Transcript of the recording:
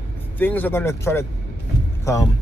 Things are going to try to come.